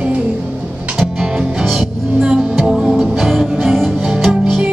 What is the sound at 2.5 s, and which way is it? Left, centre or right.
Music, centre.